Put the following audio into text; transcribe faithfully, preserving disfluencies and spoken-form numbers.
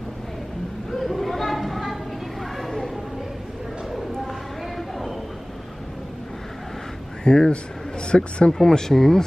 Here's six simple machines.